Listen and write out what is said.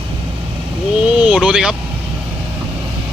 โอ้ดูสิครับ